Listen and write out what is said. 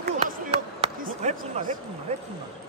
Bu. Hep bunlar, hep bunlar, hep bunlar.